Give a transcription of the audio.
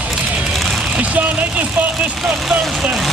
Hey, Sean, they just bought this truck Thursday.